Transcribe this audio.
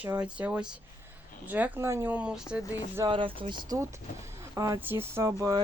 Ось Джек на ньому сидить зараз ось тут. А ці.